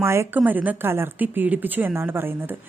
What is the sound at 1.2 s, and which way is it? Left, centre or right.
Speech, right.